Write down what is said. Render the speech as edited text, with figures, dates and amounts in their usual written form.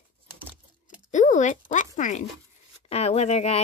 Ooh, Wet Friend. Weather guy.